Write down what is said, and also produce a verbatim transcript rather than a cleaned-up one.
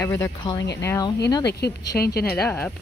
Whatever they're calling it now. You know, they keep changing it up.